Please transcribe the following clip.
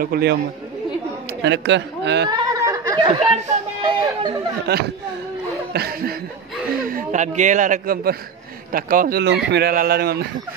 Kuli omé. Odokké tatgela odokké émpé takam sulung camera lala dung émna.